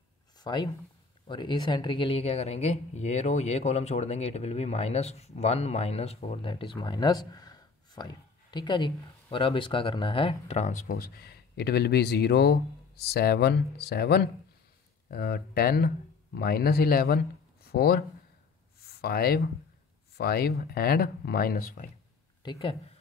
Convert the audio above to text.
5। और इस एंट्री के लिए क्या करेंगे, ये रो ये कॉलम छोड़ देंगे, it will be -1 -4 that is -5, ठीक है जी। और अब इसका करना है transpose, it will be 0 7 7 10 -11 4 5 5 and -5, ठीक है।